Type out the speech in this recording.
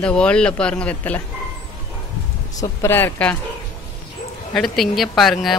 இந்த வாலில் பாருங்க வெத்தலை சூப்பராக இருக்கா. அடுத்து இங்கே பாருங்க.